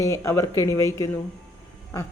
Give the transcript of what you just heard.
അവർ കെണിവയ്ക്കുന്നു.